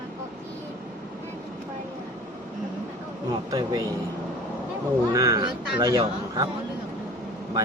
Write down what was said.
เกาะที่แม่จะไปอ่ะ มอเตอร์เวย์ มุ่งหน้าระยองครับ เลือก